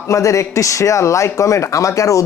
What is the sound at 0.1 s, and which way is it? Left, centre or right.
A man's voice, left.